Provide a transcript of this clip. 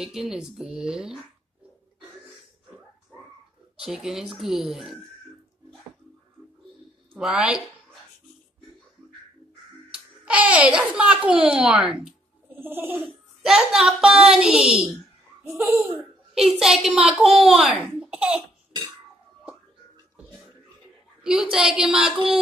Chicken is good. Chicken is good. Right? Hey, that's my corn. That's not funny. He's taking my corn. You taking my corn.